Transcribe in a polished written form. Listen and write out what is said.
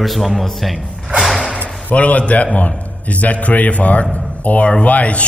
There's one more thing. What about that one? Is that creative art? Or why?